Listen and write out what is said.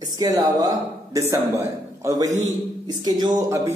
इसके अलावा दिसंबर। और वहीं इसके जो अभी